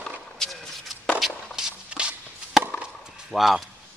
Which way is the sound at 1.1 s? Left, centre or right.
Centre.